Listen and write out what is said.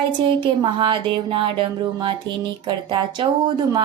છે કે મહાદેવના ડમરૂમાંથી નીકળતા 14.